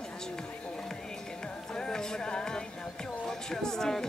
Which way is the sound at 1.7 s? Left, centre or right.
Centre.